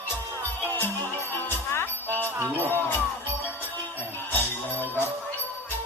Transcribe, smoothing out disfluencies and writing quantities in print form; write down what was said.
ถือโอกาส ไปแล้วครับ